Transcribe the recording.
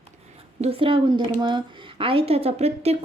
दुसरा गुणधर्म, आयताचा प्रत्येक.